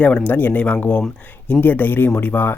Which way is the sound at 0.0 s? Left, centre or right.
Centre.